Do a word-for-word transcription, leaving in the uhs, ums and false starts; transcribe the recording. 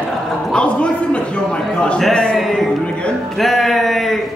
I was going through like, yo, my gosh. Day. Do it again. Day.